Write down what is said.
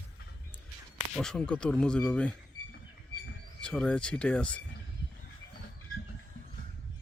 অসংখ্য তরমুজ এভাবে ছড়ায় ছিটে আছে।